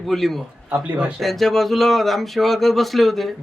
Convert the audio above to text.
बोलली मग. आपली भाषा. त्यांच्या बाजूला राम शेवाळकर बसले होते.